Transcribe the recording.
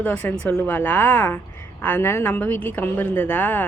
தோசைன்னு சொல்லுவாளா, அதனால நம்ம வீட்லேயும் கம்பு இருந்ததா.